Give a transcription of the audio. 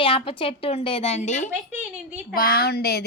వేప చెట్టు ఉండేదండి, బాగుండేది.